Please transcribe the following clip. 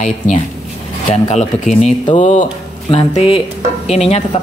Pahitnya. Dan kalau begini tuh nanti ininya tetap.